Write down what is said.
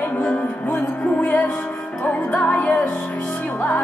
Młynkujesz, to udajesz siła.